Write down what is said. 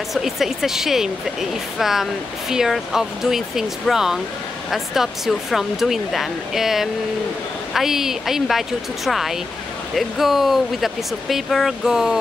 So it's a shame if fear of doing things wrong stops you from doing them. I invite you to try. Go with a piece of paper, go.